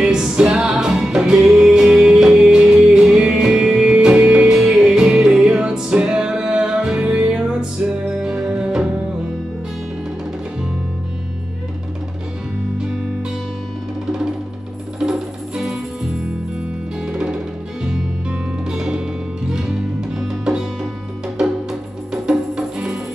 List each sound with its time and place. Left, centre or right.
0.2 s music: centre
4.6 s music: centre
12.7 s music: centre
15.0 s music: centre
17.0 s music: centre
18.7 s music: centre